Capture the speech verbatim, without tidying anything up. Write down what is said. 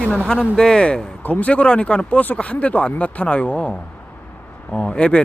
는 하는데 검색을 하니까는 버스가 한 대도 안 나타나요. 어, 앱에.